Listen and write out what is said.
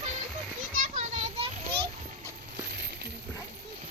কি দেখো না দেখি।